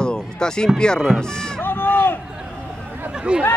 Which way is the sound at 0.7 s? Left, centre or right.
Centre.